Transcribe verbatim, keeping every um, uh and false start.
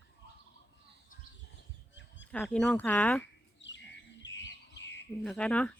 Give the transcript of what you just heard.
ค่ะพี่น้องคะ นี่นะคะเนาะ